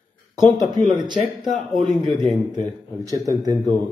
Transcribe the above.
Conta più la ricetta o l'ingrediente? La ricetta intendo.